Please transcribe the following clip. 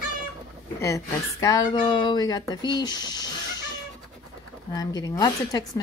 El pescado, we got the fish. And I'm getting lots of text messages.